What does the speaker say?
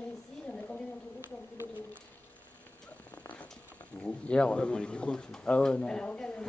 Ici, il y en a combien d'entre vous qui ont pris l'autoroute? Hier, Ouais, on est du coin. Ah ouais, non. À la rocade.